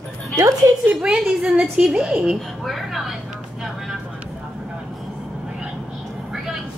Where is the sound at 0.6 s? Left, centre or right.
Right.